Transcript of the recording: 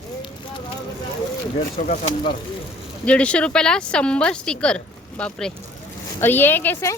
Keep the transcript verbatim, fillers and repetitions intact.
डेढ़ सौ का शंभर. दीडशे रुपयाला शंभर स्टिकर, बापरे. और ये कैसे?